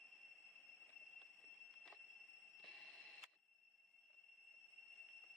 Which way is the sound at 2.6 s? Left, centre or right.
Centre.